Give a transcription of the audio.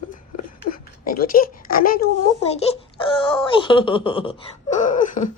ไหนดูสิแม่ดูมุกหน่อยดิโอ้ย